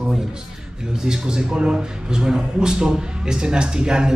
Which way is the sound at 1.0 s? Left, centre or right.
Centre.